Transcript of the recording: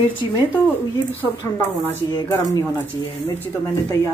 मिर्ची में तो ये सब ठंडा होना चाहिए, गर्म नहीं होना चाहिए। मिर्ची तो मैंने तैयार।